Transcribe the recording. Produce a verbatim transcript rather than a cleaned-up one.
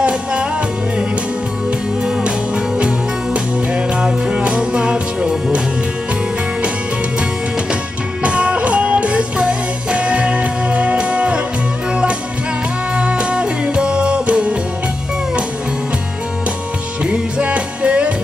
My name, and I've drowned my trouble. My heart is breaking like a tiny bubble. She's acting.